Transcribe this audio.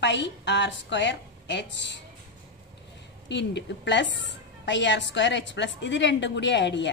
Pi r square h into plus pi r square h plus, ഇത് രണ്ടും കൂടി add ചെയ്യുക.